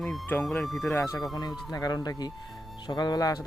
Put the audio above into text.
জঙ্গলের ভিতরে আসা কখনোই উচিত না। কারণটা কি, সকালবেলা আসা।